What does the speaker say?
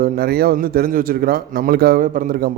நிறையா வந்து தெரிஞ்சு வச்சிருக்கிறான், நம்மளுக்காகவே பிறந்திருக்கான்.